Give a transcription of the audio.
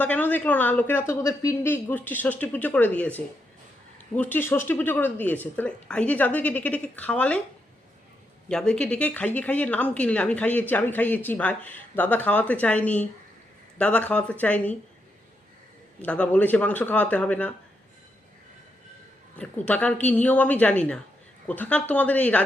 কেন দেখলো না? লোকেরা তো ওদের পিণ্ডি গোষ্ঠীর ষষ্ঠী পুজো করে দিয়েছে, গোষ্ঠীর ষষ্ঠী পুজো করে দিয়েছে। তাহলে এই যে যাদেরকে ডেকে ডেকে খাওয়ালে, যাদেরকে ডেকে খাইয়ে খাইয়ে নাম কিনলে, আমি খাইয়েছি, আমি খাইয়েছি, ভাই দাদা খাওয়াতে চায়নি, দাদা খাওয়াতে চায়নি, দাদা বলেছে মাংস খাওয়াতে হবে না। কোথাকার কি নিয়ম আমি জানি না, কোথাকার তোমাদের এই।